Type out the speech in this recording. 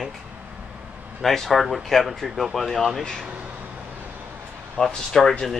Nice hardwood cabinetry built by the Amish. Lots of storage in the